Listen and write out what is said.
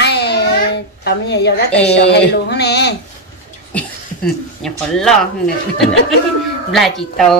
Tao mới giờ đó tại sao hay luôn nè. Nhà có lo nữa. Là chỉ tao.